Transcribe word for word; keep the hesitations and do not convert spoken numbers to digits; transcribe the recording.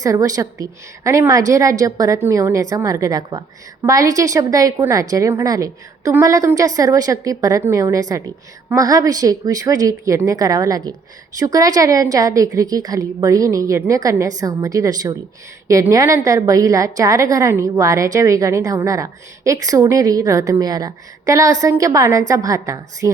सर्व शक्ती आणि माझे राज्य परत मिळवण्याचा मार्ग दाखवा. बालीचे शब्द ऐकून आचार्य म्हणाले, तुम्हाला तुमच्या सर्व शक्ती परत मिळवण्यासाठी महाभिषेक विश्वजित यज्ञ करावा लागेल. शुक्राचार्यांच्या देखरेखीखाली बळीने यज्ञ करण्यास सहमती दर्शवली. यज्ञानंतर बळीला चार घरांनी वाऱ्याच्या वेगाने धावणारा एक सोनेरी रथ मिळाला. त्याला असंख्य बाणांचा भाता, सिंह.